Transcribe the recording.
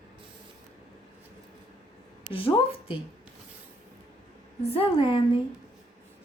Жовтий, зелений.